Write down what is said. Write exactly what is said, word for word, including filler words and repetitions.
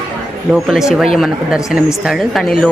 లోపల శివయ్య మనకు దర్శనమిస్తాడు. కానీ.